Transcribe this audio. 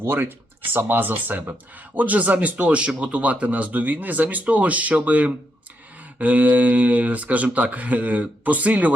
Говорить сама за себе. Отже, замість того, щоб готувати нас до війни, замість того, щоб, скажімо так, посилювати.